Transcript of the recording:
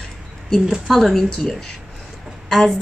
In the following year. As